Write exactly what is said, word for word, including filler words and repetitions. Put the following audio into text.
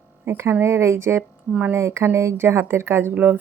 এখানের এই যে মানে এখানে এই যে হাতের কাজগুলো।